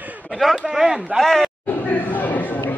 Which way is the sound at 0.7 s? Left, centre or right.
Centre.